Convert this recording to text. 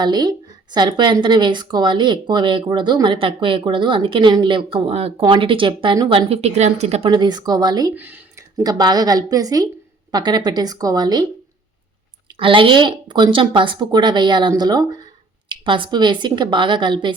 సరిపోయేంతనే వేసుకోవాలి, ఎక్కువ వేయకూడదు, మరి తక్కువ వేయకూడదు. అందుకే నేను క్వాంటిటీ చెప్పాను. 150 గ్రామ్స్ చింతపండు తీసుకోవాలి. ఇంకా బాగా కలిపేసి పక్కన పెట్టేసుకోవాలి. అలాగే కొంచెం పసుపు కూడా వేయాలి అందులో. పసుపు వేసి ఇంకా బాగా కలిపేసి.